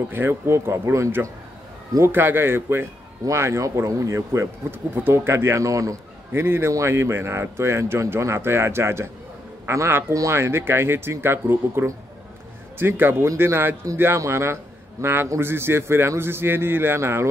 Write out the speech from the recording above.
Ka ha kwuo ka ọ bụrụ njọ. Nwoke agaghị ekwe nwaanyị ọ kpọrọ nwunye kwupụta ụka dị ya n'ọnụ. Ihe niile nwaanyị mere na-atọ ya njọ njọ, ọ na-atọ ya aja aja. A na-akụ nwaanyị dịka ihe tinka kụrụ okpokoro. Tinka bụ ndị a maara na-arụzisi efere, arụzisi ihe niile a na-arụ.